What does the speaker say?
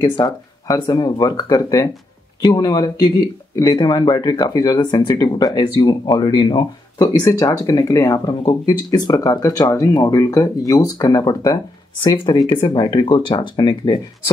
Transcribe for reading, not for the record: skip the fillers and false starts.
के साथ हर समय वर्क करते हैं। क्यों होने वाला है? क्योंकि lithium ion battery काफ़ी ज़्यादा सेंसिटिव होता है, as you already know. तो इसे चार्ज करने के लिए यहाँ पर हमको कुछ इस प्रकार का चार्जिंग मॉड्यूल का यूज़ करना पड़ता है सेफ तरीके से बैटरी को चार्ज करने के लिए।